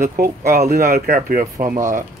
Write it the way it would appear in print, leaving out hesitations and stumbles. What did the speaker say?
To quote Leonardo DiCaprio from